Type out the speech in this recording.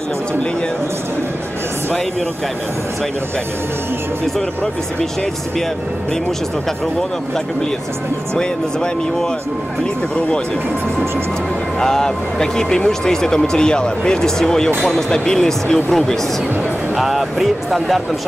Утепление своими руками. Своими руками. Isover Профиль совмещает в себе преимущества как рулонов, так и плит. Мы называем его плиты в рулоне. А какие преимущества есть у этого материала? Прежде всего, его формостабильность и упругость. А при стандартном